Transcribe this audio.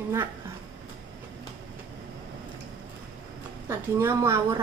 Enak. Tadinya mau.